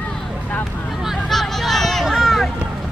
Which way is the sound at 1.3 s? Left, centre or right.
Centre.